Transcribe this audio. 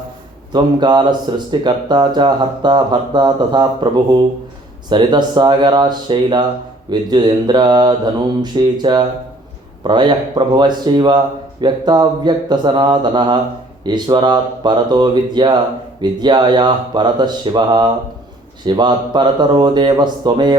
త్వం కాలసృష్టికర్తా చ హర్తా భర్తా తథా ప్రభుః. సరితః సాగరాశైల విద్యుదింద్రధనుంషీ చ. ప్రళయః ప్రభవశ్చైవ వ్యక్తావ్యక్త సనాతనః. ఈశ్వరాత్ పరతో విద్యా విద్యాయాః పరతః శివః. శివాత్ పరతరో దేవస్త్వమేవ.